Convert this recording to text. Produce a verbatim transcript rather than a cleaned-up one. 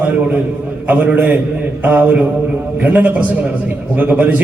അവരുടെ ആ ഒരു ഖണ്ഡന പ്രസംഗം നടത്തി. നമുക്കൊക്കെ പരിചയം.